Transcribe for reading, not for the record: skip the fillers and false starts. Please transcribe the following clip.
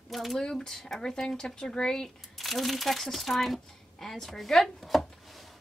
Well lubed, everything, tips are great, no defects this time, and it's very good.